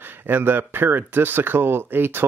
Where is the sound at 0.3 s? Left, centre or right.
Right.